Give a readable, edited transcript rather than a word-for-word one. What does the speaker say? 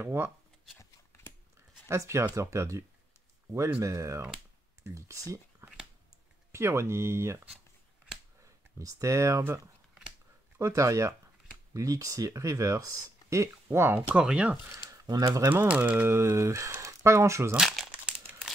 Roi, Aspirateur perdu, Welmer, Lixy, Pyronille, Misterbe, Otaria, Lixy Reverse, et waouh, encore rien. On a vraiment pas grand chose, hein.